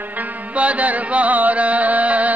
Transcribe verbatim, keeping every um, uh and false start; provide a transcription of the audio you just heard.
بدر بارد.